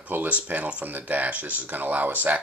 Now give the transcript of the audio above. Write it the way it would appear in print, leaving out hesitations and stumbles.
Pull this panel from the dash. This is going to allow us access.